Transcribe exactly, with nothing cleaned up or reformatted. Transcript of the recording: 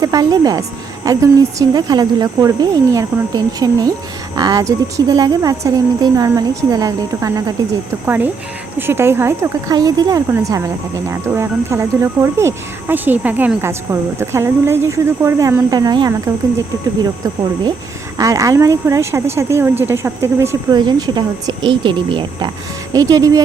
পারলে ব্যাস একদম নিশ্চিন্তে খেলাধুলা করবে, এই নিয়ে আর কোনো টেনশন নেই। আর যদি খিদে লাগে, বাচ্চারা এমনিতেই নর্মালি খিদে লাগলে একটু কান্নাকাটি যেহেতু করে, তো সেটাই হয়, তো ওকে খাইয়ে দিলে আর কোনো ঝামেলা থাকে না। তো ও এখন খেলাধুলো করবে আর সেই ফাঁকে আমি কাজ করব। তো খেলাধুলাই যে শুধু করবে এমনটা নয়, আমাকেও কিন্তু একটু একটু বিরক্ত করবে। আর আলমারি খোলার সাথে সাথে ওর যেটা সবথেকে বেশি প্রয়োজন সেটা হচ্ছে এই টেডি বিয়ারটা। এই টেডি বিয়ার।